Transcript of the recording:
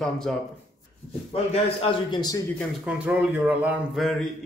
Thumbs up. Well guys, as you can see, you can control your alarm very